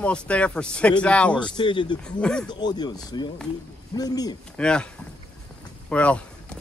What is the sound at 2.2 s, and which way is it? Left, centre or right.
Speech, centre.